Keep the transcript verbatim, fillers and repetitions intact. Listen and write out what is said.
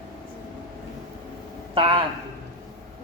ตา